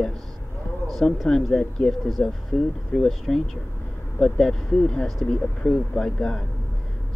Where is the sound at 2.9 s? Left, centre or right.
Centre.